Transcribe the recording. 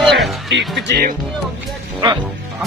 Di kecil.